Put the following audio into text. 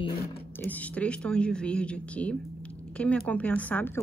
Esses três tons de verde aqui. Quem me acompanha sabe que eu